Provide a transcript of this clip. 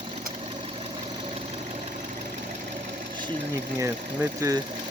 Silnik nie myty.